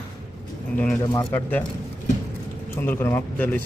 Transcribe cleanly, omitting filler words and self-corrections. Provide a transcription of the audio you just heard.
এটা মার্কার দেয় সুন্দর করে মাপ দিয়ে।